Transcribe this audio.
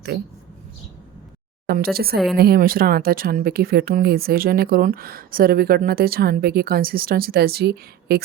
चमच्याच्या साहाय्याने हे मिश्रण आता छानपैकी फेटून घ्यायचं आहे, जेणेकरून सर्वीकडनं ते छानपैकी कन्सिस्टन्सी त्याची एक.